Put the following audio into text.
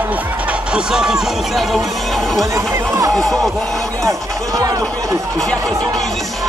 Dos Santos, Júlio César, William, Alexandre de Souza, Helena Aguiar, Eduardo Pedro, Jefferson Luiz.